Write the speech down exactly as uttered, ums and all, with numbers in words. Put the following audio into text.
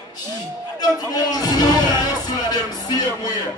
I don't want to see the whole of them same way.